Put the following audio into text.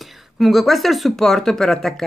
Comunque questo è il supporto per attaccare.